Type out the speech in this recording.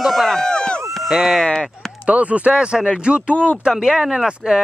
Para todos ustedes en el YouTube también, en las